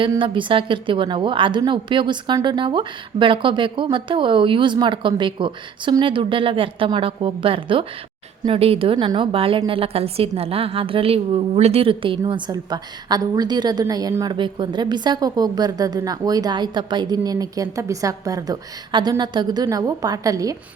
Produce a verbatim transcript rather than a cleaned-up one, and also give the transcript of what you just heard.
ಏನನ್ನ ಬಿಸಾಕಿರ್ತೀವೋ ನಾವು ಅದನ್ನು ಉಪಯೋಗಿಸ್ಕೊಂಡು ನಾವು ಬೆಳ್ಕೋಬೇಕು ಮತ್ತು ಯೂಸ್ ಮಾಡ್ಕೊಬೇಕು. ಸುಮ್ಮನೆ ದುಡ್ಡೆಲ್ಲ ವ್ಯರ್ಥ ಮಾಡೋಕ್ಕೆ ಹೋಗಬಾರ್ದು. ನೋಡಿ, ಇದು ನಾನು ಬಾಳೆಹಣ್ಣೆಲ್ಲ ಕಲಸಿದ್ನಲ್ಲ, ಅದರಲ್ಲಿ ಉಳಿದಿರುತ್ತೆ ಇನ್ನೂ ಒಂದು ಸ್ವಲ್ಪ. ಅದು ಉಳಿದಿರೋದನ್ನು ಏನು ಮಾಡಬೇಕು ಅಂದರೆ ಬಿಸಾಕೋಕೆ ಹೋಗ್ಬಾರ್ದು. ಅದನ್ನು ಒಯ್ದು ಆಯ್ತಪ್ಪ ಇದನ್ನೇನಕ್ಕೆ ಅಂತ ಬಿಸಾಕಬಾರ್ದು. ಅದನ್ನು ತೆಗೆದು ನಾವು ಪಾಟಲ್ಲಿ.